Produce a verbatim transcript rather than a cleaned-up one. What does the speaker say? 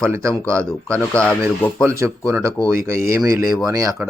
ఫలితం కాదు. కనుక మీరు గొప్పలు చెప్పుకొనుటకు ఇక ఏమీ లేవు అని అక్కడ.